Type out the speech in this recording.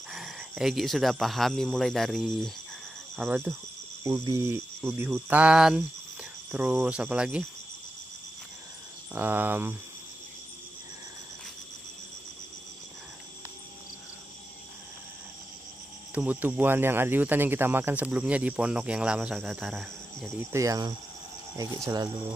Egi sudah pahami, mulai dari apa tuh, ubi hutan, terus apa lagi, tumbuh-tumbuhan yang ada di hutan yang kita makan sebelumnya di pondok yang lama, sahabat Kaltara. Jadi itu yang Egi selalu.